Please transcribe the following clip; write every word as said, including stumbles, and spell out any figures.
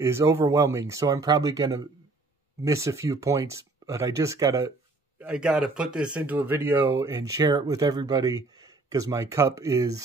is overwhelming. So I'm probably gonna miss a few points, but I just gotta, I gotta put this into a video and share it with everybody because my cup is